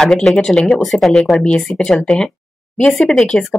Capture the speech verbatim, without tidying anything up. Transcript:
Target लेके चलेंगे। उससे पहले एक बार B S E पे चलते हैं। B S E पे देखिए इसका।